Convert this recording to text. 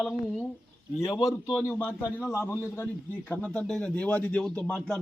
ఎవరితో నీవు మాట్లాడినా లాభం లేదు, కానీ నీ కన్న తండ్రి అయిన దేవాది దేవునితో మాట్లాడు.